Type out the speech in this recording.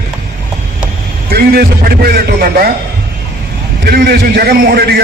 Telugu Desam పడిపోయేటట్టుందంట. Telugu Desam Jaganmohan Reddy.